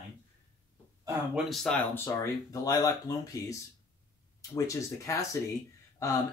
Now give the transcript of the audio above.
Women's Style, I'm sorry, the Lilac Bloom piece, which is the Cassidy.